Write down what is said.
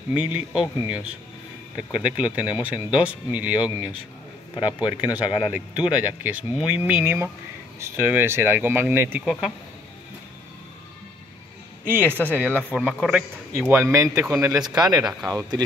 Miliohmios. Recuerde que lo tenemos en 2 miliohmios para poder que nos haga la lectura, ya que es muy mínima. Esto debe ser algo magnético acá. Y esta sería la forma correcta. Igualmente con el escáner, acá